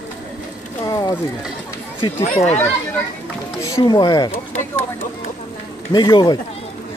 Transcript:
Az igen. Fittipaldi. Schumacher. Még jó vagy.